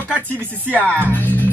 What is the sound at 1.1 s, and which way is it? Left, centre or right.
Music, left.